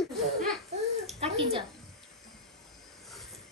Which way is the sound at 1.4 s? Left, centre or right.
Centre.